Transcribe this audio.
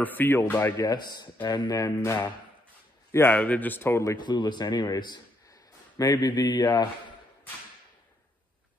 Field, I guess. And then, yeah, they're just totally clueless anyways. Maybe the